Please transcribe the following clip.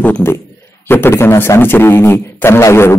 పోతుంది. ఎప్పటికైనా శానిచరిని తనలాగే.